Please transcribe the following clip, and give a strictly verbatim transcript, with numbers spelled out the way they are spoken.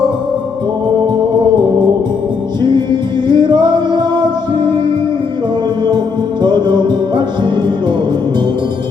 오, 싫어요, 싫어요, 저 정말 싫어요.